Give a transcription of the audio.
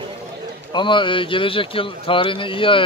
Ama gelecek yıl tarihini iyi.